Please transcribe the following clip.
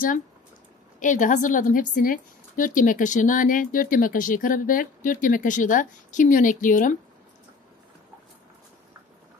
Evde hazırladım hepsini. 4 yemek kaşığı nane, 4 yemek kaşığı karabiber, 4 yemek kaşığı da kimyon ekliyorum.